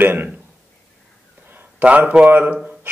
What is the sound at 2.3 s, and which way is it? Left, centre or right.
Speech, right.